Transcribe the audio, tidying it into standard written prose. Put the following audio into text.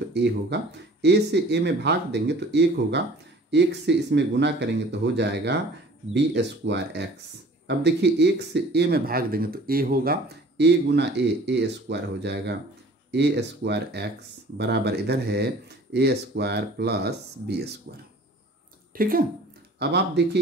तो ए होगा, ए से ए में भाग देंगे तो एक होगा, एक से इसमें गुना करेंगे तो हो जाएगा B square x. अब देखिए एक से ए में भाग देंगे तो ए होगा, ए गुना ए ए स्क्वायर हो जाएगा, ए स्क्वायर एक्स बराबर इधर है a square plus b square, ठीक है। अब आप देखिए।